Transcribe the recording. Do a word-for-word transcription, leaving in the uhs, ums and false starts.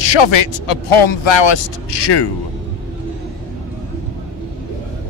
Shove it upon thouest shoe.